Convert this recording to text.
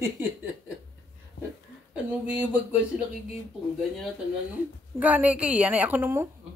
Ano ba yung bagko sila kay gipunggan niya na tanan, no? Gani kay iya na ako no mo.